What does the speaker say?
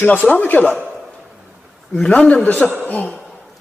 Tushunasizlarmi ukalar? Uylandim desa,